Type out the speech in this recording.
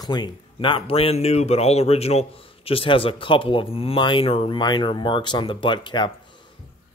Clean. Not brand new, but all original. Just has a couple of minor, minor marks on the butt cap.